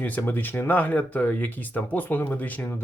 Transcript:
Медичний нагляд, якісь там послуги медичні.